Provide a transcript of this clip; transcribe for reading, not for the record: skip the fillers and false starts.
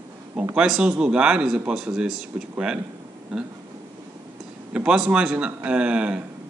Bom, quais são os lugares eu posso fazer esse tipo de query, né? Eu posso imaginar.